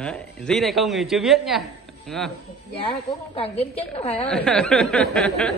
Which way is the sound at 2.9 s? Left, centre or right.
Centre.